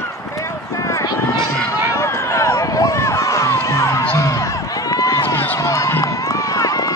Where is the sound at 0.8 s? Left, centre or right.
Left.